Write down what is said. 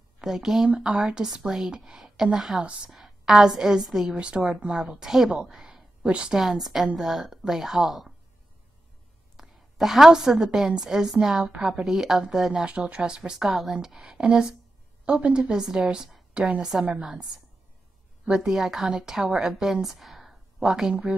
The game are displayed in the house, as is the restored marble table, which stands in the Ley Hall. The House of the Binns is now property of the National Trust for Scotland and is open to visitors during the summer months. With the iconic Tower of Binns walking route.